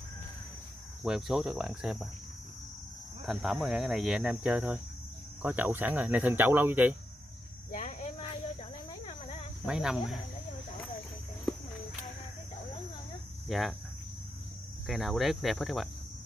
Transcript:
Quay một số cho các bạn xem bạn. Thành phẩm rồi, cái này về anh em chơi thôi. Có chậu sẵn rồi. Này thường chậu lâu chưa chị? Dạ em vô chậu này mấy năm rồi đó anh. Mấy năm hả? Em đã vô chậu rồi thì mình thay ra cái chậu lớn hơn á. Dạ. Cây nào cũng đế cũng đẹp hết các bạn.